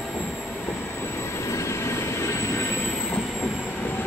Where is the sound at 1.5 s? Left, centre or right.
Left.